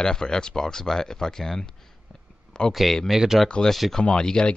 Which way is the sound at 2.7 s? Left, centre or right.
Centre.